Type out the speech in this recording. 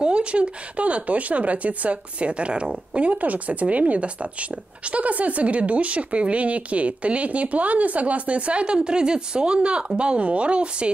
Коучинг, то она точно обратится к Федереру. У него тоже, кстати, времени достаточно. Что касается грядущих появлений Кейт. Летние планы, согласно инсайтам, традиционно Балморал всей